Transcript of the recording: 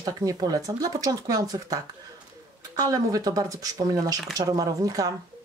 Tak nie polecam. Dla początkujących tak. Ale mówię, to bardzo przypomina naszego czaromalownika.